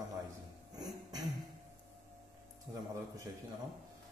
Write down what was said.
إحنا عايزين. زي ما حضراتكم شايفين اهو.